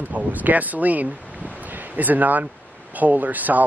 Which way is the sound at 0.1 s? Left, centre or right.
Right.